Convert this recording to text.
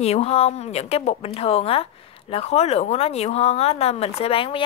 Nhiều hơn những cái bột bình thường á, là khối lượng của nó nhiều hơn á, nên mình sẽ bán với giá.